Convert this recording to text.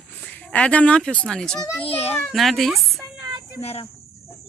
Erdem, ne yapıyorsun anneciğim? İyi. Neredeyiz? Meram.